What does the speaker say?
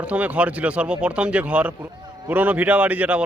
প্রথমে ঘর ছিল, সর্বপ্রথম যে ঘর, পুরনো ভিটা বাড়ি যেটা।